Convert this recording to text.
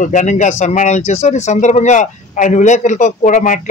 ఘనంగా సన్మానాలు చేశారు. ఈ సందర్భంగా ఆయన విలేకరులతో కూడా మాట్లాడారు.